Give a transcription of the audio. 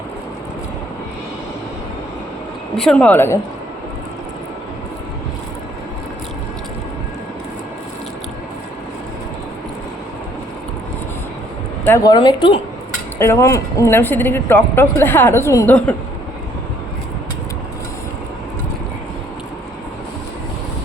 ভীষণ ভালো লাগে। আর গরমে একটু এরকম নিরামিষের দিন একটু টক টক হলে আরও সুন্দর।